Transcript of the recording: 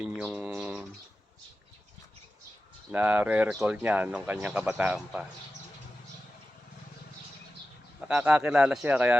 Yung nare-recall niya nung kanyang kabataan pa. Nakakakilala siya kaya.